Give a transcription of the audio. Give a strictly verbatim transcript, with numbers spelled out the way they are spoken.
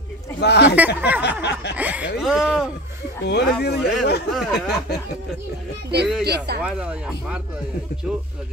Vaya. Oh, ¿Cómo le digo doña Juana? Doña Juana, doña Marta, doña Chu.